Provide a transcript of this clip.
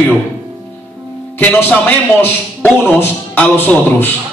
Que nos amemos unos a los otros.